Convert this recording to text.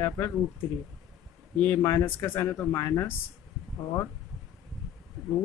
यहाँ पर √3, ये माइनस का साइन है तो माइनस और।